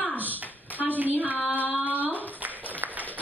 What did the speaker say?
Hush，Hush 你好。